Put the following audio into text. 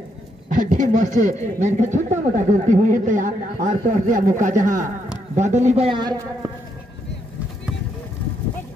अड़ी मस्त मेनखान छोटा मोटा गलती हुई तया और शॉट रे मौका जहां बादली बयार।